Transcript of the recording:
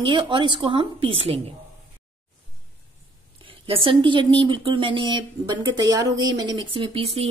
और इसको हम पीस लेंगे। लहसुन की चटनी बिल्कुल मैंने बनके तैयार हो गई, मैंने मिक्सी में पीस ली।